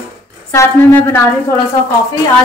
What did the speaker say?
साथ में मैं बना रही हूँ थोड़ा सा कॉफ़ी। आज।